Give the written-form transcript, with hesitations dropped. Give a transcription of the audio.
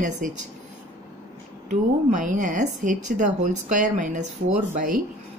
Minus h, 2 minus h the whole square minus 4 by.